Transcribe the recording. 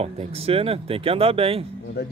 Bom, tem que ser, né? Tem que andar bem. Andar.